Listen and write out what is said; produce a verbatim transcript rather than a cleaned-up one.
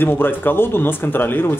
Убрать колоду, но сконтролировать.